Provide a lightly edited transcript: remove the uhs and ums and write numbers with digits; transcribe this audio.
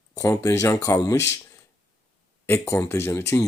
kontenjan kalmış ek kontenjan için.